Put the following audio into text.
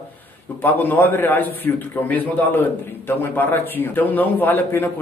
Eu pago R$ 9 o filtro, que é o mesmo da Lander, então é baratinho. Então não vale a pena.